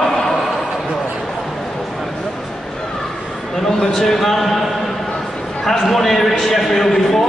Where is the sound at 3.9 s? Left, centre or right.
Centre.